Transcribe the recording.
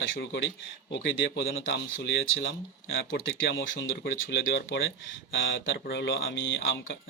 শুরু করি। ওকে দিয়ে প্রধানত আম ছুলিয়েছিলাম। প্রত্যেকটি আমও সুন্দর করে ছুলে দেওয়ার পরে তারপরে হলো আমি আম।